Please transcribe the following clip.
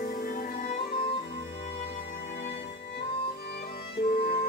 (no speech)